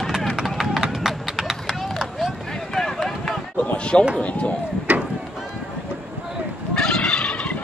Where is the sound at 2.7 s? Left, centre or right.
Centre.